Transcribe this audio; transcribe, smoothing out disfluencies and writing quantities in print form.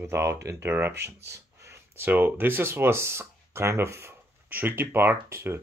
Without interruptions. So this was kind of tricky part.